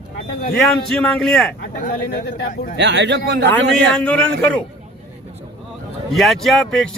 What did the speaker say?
ही आमची मागणी आहे. आम्ही आंदोलन करू याच्यापेक्षा.